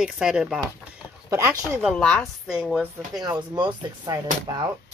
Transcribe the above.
Excited about. But actually the last thing was the thing I was most excited about.